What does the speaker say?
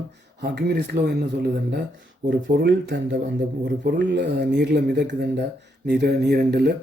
Archimedes low என்ன சொல்லுதுண்டா, ஒரு பொருள் அந்த ஒரு பொருள் நீரில் மிதக்குதுண்டா, நீரண்டில்.